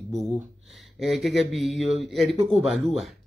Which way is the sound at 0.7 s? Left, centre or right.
Centre.